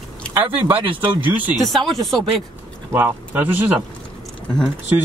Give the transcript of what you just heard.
Every bite is so juicy. The sandwich is so big. Wow, that's what she said. Susie.